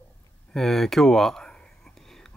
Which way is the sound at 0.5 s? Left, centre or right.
Centre.